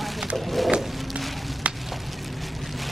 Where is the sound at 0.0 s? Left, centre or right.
Centre.